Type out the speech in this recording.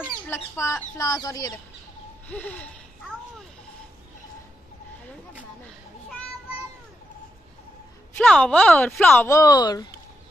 Flowers और ये देखो। Flower flower.